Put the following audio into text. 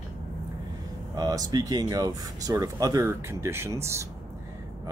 Speaking of sort of other conditions,